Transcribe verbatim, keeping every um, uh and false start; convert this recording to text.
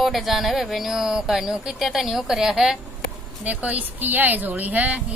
Design है बेबे, new का न्यू कितने तो न्यू करया है। देखो इसकी यह झोली है।